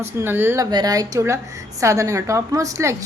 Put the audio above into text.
നല്ല വെറൈറ്റി ഉള്ള സാധനങ്ങൾ. ടോപ്പ് മോസ്റ്റിൽ.